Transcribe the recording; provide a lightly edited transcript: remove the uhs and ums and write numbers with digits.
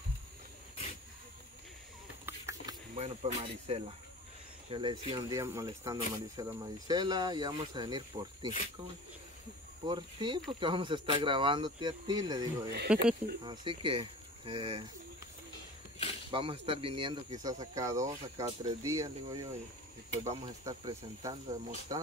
Bueno, pues Marisela, yo le decía un día molestando a Marisela, Marisela, ya vamos a venir por ti. ¿Cómo? Por ti, porque vamos a estar grabándote a ti, le digo yo. Así que vamos a estar viniendo quizás a cada 2, a cada 3 días, le digo yo, y pues vamos a estar presentando, demostrando.